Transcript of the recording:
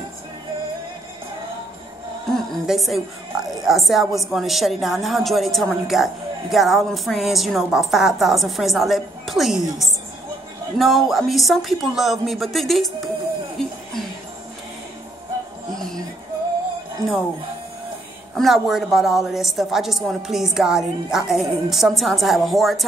They say, I said I was going to shut it down. Now, Joy, they talking about you got all them friends, you know, about 5,000 friends and all that. Please. No, I mean, some people love me, but these, no, I'm not worried about all of that stuff. I just want to please God, and sometimes I have a hard time.